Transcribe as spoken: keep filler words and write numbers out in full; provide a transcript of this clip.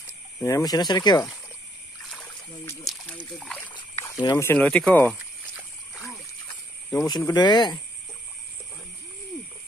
Ini mesinnya sedikit yuk. Ini mesin leutik kok. Ini mesin gede.